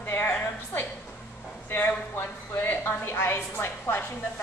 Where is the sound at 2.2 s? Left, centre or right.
Left.